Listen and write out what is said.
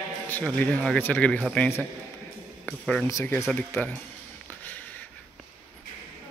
चलिए आगे चल के दिखाते हैं इसे फ्रंट से कैसा दिखता है।